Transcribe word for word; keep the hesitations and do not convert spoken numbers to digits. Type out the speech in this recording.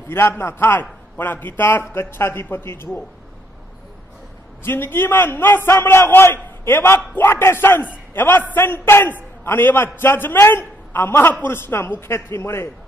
વિરાધના થાય. પણ આ ગીતાર્થ ગચ્છાધિપતિ જુઓ, જિંદગીમાં ન સાંભળ્યા હોય એવા ક્વોટેશન્સ, એવા સેન્ટેન્સ અને એવા જજમેન્ટ આ મહાપુરુષના મુખેથી મળે.